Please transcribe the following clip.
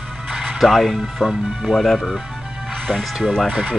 Dying from whatever, thanks to a lack of